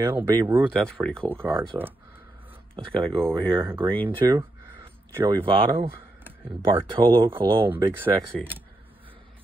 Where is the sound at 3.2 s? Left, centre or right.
Centre.